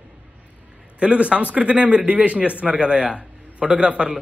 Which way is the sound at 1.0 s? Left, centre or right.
Right.